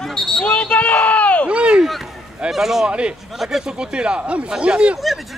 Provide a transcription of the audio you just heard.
Jouez au ballon. Oui. Allez, ballon, allez, chacun de son côté là. Non, mais faut revenir.